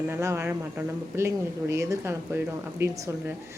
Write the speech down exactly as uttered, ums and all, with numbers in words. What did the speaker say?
நல்லா வாழ மாட்டோம், நம்ம பிள்ளைங்களுடைய எதிர்காலம் போயிடும் அப்படின்னு சொல்கிற.